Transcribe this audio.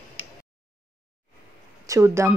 చూద్దాం.